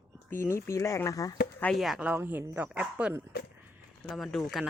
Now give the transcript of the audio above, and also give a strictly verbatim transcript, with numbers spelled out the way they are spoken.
ปีนี้ปีแรกนะคะ ใครอยากลองเห็นดอกแอปเปิล เรามาดูกันนะ